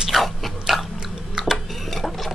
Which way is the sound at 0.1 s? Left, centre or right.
Centre.